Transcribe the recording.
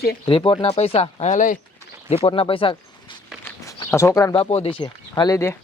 રિપોર્ટના પૈસા અહીંયા લઈ, રિપોર્ટના પૈસા આ છોકરાને બાપો દેશે. હા, લઈ દે.